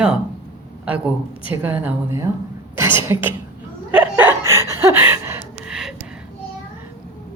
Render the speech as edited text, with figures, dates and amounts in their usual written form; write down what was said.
아이고, 제가 나오네요. 다시 할게요.